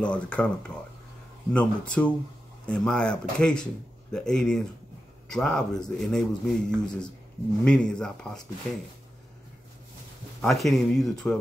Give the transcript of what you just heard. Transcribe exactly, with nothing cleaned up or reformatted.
Larger counterpart. Number two, in my application, the eight inch drivers enables me to use as many as I possibly can. I can't even use a twelve.